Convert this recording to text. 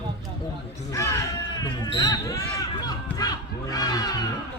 그래서 그러면 너무 거야? 오, 그래요?